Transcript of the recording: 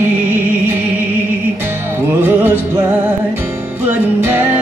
Was blind, but now.